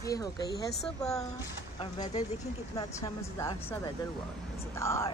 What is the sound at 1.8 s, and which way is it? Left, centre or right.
Speech, left.